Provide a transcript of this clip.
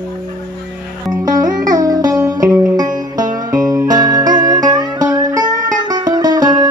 (no speech)